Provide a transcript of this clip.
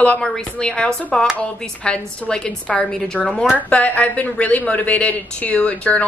A lot more recently. I also bought all of these pens to like inspire me to journal more, but I've been really motivated to journal.